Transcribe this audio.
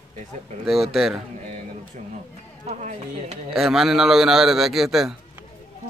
De Gotera. En erupción, ¿no? Hermano, ¿no lo viene a ver desde aquí usted?